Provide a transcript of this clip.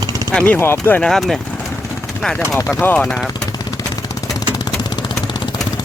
มีหอบด้วยนะครับเนี่ย น่าจะหอบกระท่อนะครับ